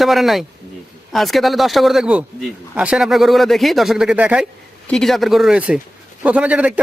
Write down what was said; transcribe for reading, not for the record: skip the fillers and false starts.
পারেন নাই? জি জি। আজকে তাহলে 10টা করে দেখবো। জি জি। আসেন আপনার গরুগুলো দেখি, দর্শকদেরকে দেখাই কি কি জাতের গরু রয়েছে। প্রথমে যেটা দেখতে